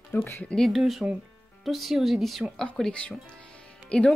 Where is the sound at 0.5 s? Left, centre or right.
Centre.